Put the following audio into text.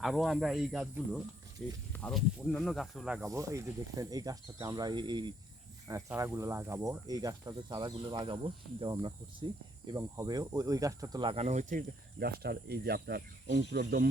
আরও আমরা এই গাছগুলো আরও অন্যান্য গাছও লাগাবো। এই যে দেখছেন, এই গাছটাতে আমরা এই চারাগুলো লাগাবো, এই গাছটাতে চারাগুলো লাগাবো, চিন্তা ভাবনা করছি এবং হবেও। ওই গাছটা তো লাগানো হয়েছে, গাছটার এই যে আপনার অঙ্কুরোদ্গম।